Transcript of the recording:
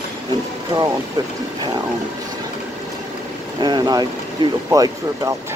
And curl 50 pounds. And I do the bike for about